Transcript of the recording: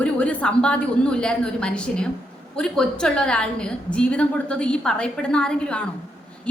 ഒരു സമ്പാദ്യം ഒന്നുമില്ലായിരുന്ന ഒരു മനുഷ്യന്, ഒരു കൊച്ചുള്ള ഒരാളിന് ജീവിതം കൊടുത്തത് ഈ പറയപ്പെടുന്ന ആരെങ്കിലും ആണോ?